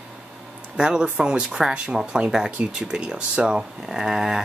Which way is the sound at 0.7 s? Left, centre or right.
Centre.